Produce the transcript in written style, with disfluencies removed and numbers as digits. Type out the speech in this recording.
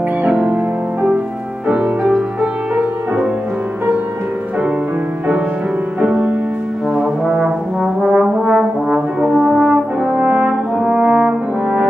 (no speech)